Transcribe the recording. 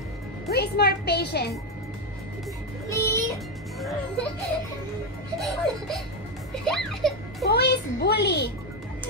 Who is more patient? Me. Who is bully?